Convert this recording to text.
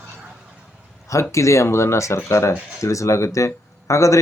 ಹಕ್ಕಿದೆ ಎಂಬುದನ್ನು ಸರ್ಕಾರ ತಿಳಿಸಲಾಗುತ್ತೆ. ಹಾಗಾದರೆ.